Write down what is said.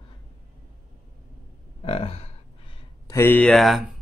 Thì.